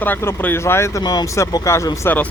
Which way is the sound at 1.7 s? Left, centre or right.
Left.